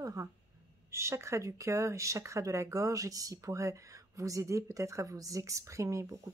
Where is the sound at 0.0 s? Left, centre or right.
Right.